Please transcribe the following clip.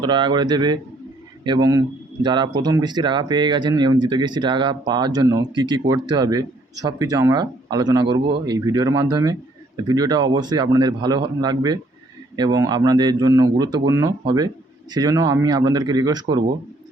টাকা করে দেবে এবং যারা প্রথম কিস্তি টাকা পেয়ে গেছেন এবং দ্বিতীয় কিস্তি টাকা পাওয়ার জন্য কী কী করতে হবে, সব কিছু আমরা আলোচনা করব এই ভিডিওর মাধ্যমে। ভিডিওটা অবশ্যই আপনাদের ভালো লাগবে এবং আপনাদের জন্য গুরুত্বপূর্ণ হবে। সেজন্য আমি আপনাদেরকে রিকোয়েস্ট করব।